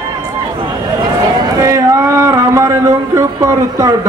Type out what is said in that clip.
अरे यार, हमारे लोगों के ऊपर उतना।